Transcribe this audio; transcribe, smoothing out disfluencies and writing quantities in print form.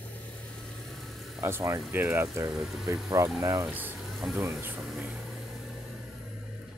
I just want to get it out there that the big problem now is I'm doing this for me.